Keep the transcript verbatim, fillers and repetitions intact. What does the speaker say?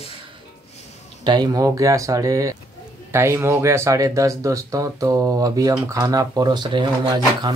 Time हो गया साढ़े टाइम हो गया साढ़े दस दोस्तों। तो अभी हम खाना परोस रहे हैं, उमा जी खाना।